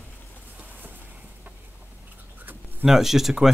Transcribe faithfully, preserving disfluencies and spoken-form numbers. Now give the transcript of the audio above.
Now it's just a question.